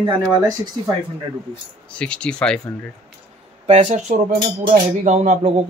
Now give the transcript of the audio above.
आने वाला है 6500 रुपीज। 6500। 6500 रुपए में पूरा हैवी गाउन आप लोगों को।